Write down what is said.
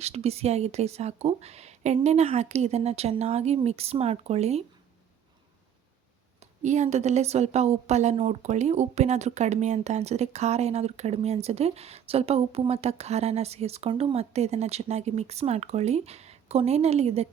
ಇಷ್ಟು ಬಿಸಿಯಾಗಿದ್ದರೆ ಸಾಕು. ಎಣ್ಣೆನ ಹಾಕಿ ಇದನ್ನು ಚೆನ್ನಾಗಿ ಮಿಕ್ಸ್ ಮಾಡ್ಕೊಳ್ಳಿ. ಈ ಹಂತದಲ್ಲೇ ಸ್ವಲ್ಪ ಉಪ್ಪೆಲ್ಲ ನೋಡ್ಕೊಳ್ಳಿ. ಉಪ್ಪೇನಾದರೂ ಕಡಿಮೆ ಅಂತ ಅನಿಸಿದ್ರೆ, ಖಾರ ಏನಾದರೂ ಕಡಿಮೆ ಅನಿಸಿದ್ರೆ ಸ್ವಲ್ಪ ಉಪ್ಪು ಮತ್ತು ಖಾರನ ಸೇರಿಸ್ಕೊಂಡು ಮತ್ತೆ ಇದನ್ನು ಚೆನ್ನಾಗಿ ಮಿಕ್ಸ್ ಮಾಡ್ಕೊಳ್ಳಿ. ಕೊನೆಯಲ್ಲಿ ಇದಕ್ಕೆ.